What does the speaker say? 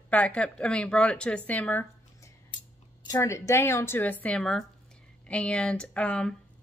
Back up, I mean, brought it to a simmer, turned it down to a simmer, and